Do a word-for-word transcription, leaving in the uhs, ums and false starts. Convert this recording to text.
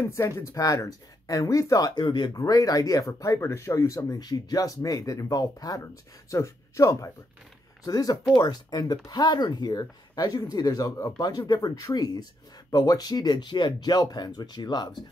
Sentence patterns. And we thought it would be a great idea for Piper to show you something she just made that involved patterns. So show them, Piper. So this is a forest, and the pattern here, as you can see, there's a, a bunch of different trees, but what she did, she had gel pens, which she loves.